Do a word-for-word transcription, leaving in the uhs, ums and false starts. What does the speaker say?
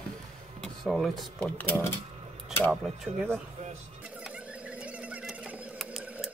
So let's put the tablet together.